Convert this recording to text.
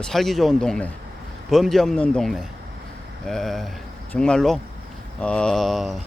살기 좋은 동네, 범죄 없는 동네, 정말로.